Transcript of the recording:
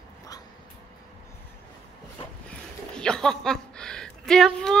Ja, det var